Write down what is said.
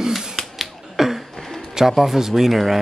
Chop off his wiener, Ryan.